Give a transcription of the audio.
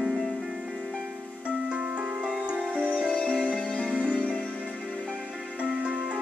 (no speech)